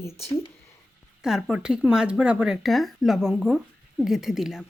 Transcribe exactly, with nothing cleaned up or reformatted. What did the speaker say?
নিয়েছি। তারপর ঠিক মাঝ বরাবর একটা লবঙ্গ গেঁথে দিলাম।